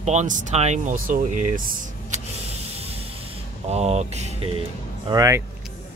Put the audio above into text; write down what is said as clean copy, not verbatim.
Response time also is okay. All right.